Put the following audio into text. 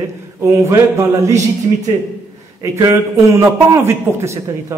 On veut être dans la légitimité et qu'on n'a pas envie de porter cet héritage.